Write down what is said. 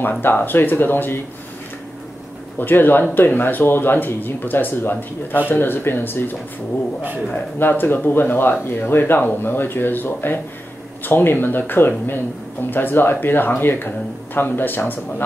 蛮大的，所以这个东西，我觉得对你们来说，软体已经不再是软体了，它真的是变成是一种服务了。那这个部分的话，也会让我们会觉得说，哎，从你们的课里面，我们才知道，哎，别的行业可能他们在想什么。